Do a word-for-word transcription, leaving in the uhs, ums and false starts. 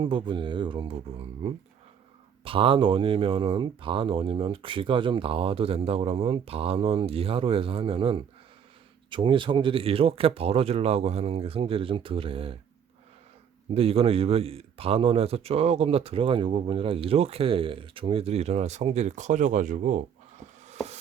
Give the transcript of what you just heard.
부분이에요. 이런 부분. 반원이면은 반원이면 귀가 좀 나와도 된다 그러면 반원 이하로 해서 하면은 종이 성질이 이렇게 벌어지려고 하는 게 성질이 좀 덜해. 근데 이거는 반원에서 조금 더 들어간 이 부분이라 이렇게 종이들이 일어날 성질이 커져 가지고.